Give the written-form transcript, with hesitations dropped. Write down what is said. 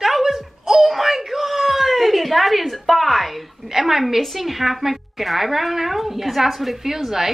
That was, oh my god! Baby, that is 5. Am I missing half my fucking eyebrow now? Yeah. Because that's what it feels like.